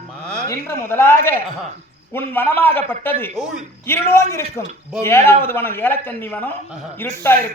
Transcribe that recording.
இன்று முதலாக உன் வனமாகப்பட்டது இருளோங்கிருக்கும். ஏழாவது வனம் ஏலக்கண்ணி வனம் இருட்டா.